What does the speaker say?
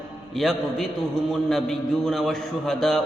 ইয়াগবিতুহুমুন নাবিয়্যুনা ওয়াশ-শুহাদাউ।